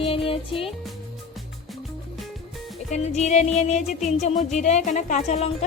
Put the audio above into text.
নিয়ে নিয়েছি। এখানে জিরে নিয়ে নিয়েছি 3 চামচ জিরে। এখানে কাঁচা লঙ্কা।